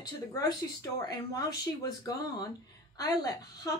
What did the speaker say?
To the grocery store, and while she was gone, I let Hop.